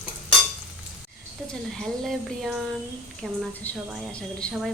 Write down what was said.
তো চলো, hello everyone, কেমন আছে সবাই? আশা করি সবাই।